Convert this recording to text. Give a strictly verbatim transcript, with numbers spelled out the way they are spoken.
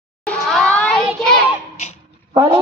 कौन?